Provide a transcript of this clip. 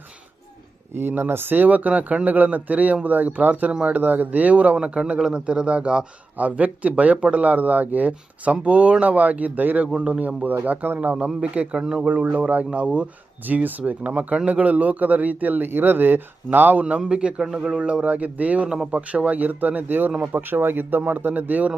ಈ ನನ್ನ ಸೇವಕನ ಕಣ್ಣುಗಳನ್ನು ತೆರೆ ಎಂಬುದಾಗಿ ಪ್ರಾರ್ಥನೆ ಮಾಡಿದಾಗ, ದೇವರು ಅವನ ಕಣ್ಣುಗಳನ್ನು ತೆರೆದಾಗ ಆ ವ್ಯಕ್ತಿ ಭಯಪಡಲಾರದ ಹಾಗೆ ಸಂಪೂರ್ಣವಾಗಿ ಧೈರ್ಯಗೊಂಡನು ಎಂಬುದಾಗಿ. ಯಾಕಂದರೆ ನಾವು ನಂಬಿಕೆ ಕಣ್ಣುಗಳುಳ್ಳವರಾಗಿ ನಾವು ಜೀವಿಸಬೇಕು. ನಮ್ಮ ಕಣ್ಣುಗಳು ಲೋಕದ ರೀತಿಯಲ್ಲಿ ಇರದೆ ನಾವು ನಂಬಿಕೆ ಕಣ್ಣುಗಳುಳ್ಳವರಾಗಿ, ದೇವರು ನಮ್ಮ ಪಕ್ಷವಾಗಿ ಇರ್ತಾನೆ, ದೇವರು ನಮ್ಮ ಪಕ್ಷವಾಗಿ ಯುದ್ಧ ಮಾಡ್ತಾನೆ, ದೇವರು.